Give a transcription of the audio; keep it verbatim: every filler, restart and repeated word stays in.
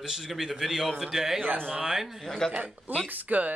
This is gonna be the video of the day Yes. online. Yeah, I got It looks good.